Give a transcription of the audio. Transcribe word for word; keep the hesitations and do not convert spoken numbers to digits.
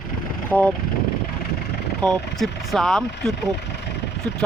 ขอบ ขอบ สิบสามจุดหก